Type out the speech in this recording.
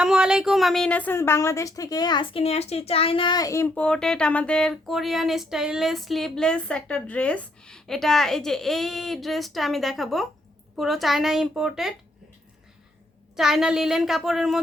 আসসালামু আলাইকুম, আমি ইনোসেন্স বাংলাদেশ থেকে আজকে নিয়ে আসছি চায়না ইম্পোর্টেড আমাদের কোরিয়ান স্টাইলে স্লিভলেস একটা ড্রেস। এটা এই যে এই ড্রেসটা আমি দেখাবো, পুরো China imported, China linen কাপড়ের মধ্যে।